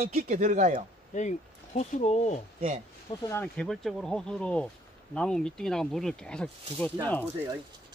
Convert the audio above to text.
깊게 들어가요. 여기 호수로, 예. 호수 나는 개별적으로 호수로 나무 밑둥에다가 물을 계속 주거든요. 자, 보세요.